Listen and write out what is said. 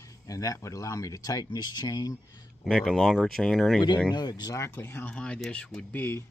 And that would allow me to tighten this chain. Make a longer chain or anything. We didn't know exactly how high this would be.